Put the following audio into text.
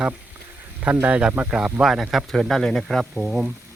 ครับ ท่านใดอยากมากราบไหว้นะครับ เชิญได้เลยนะครับผม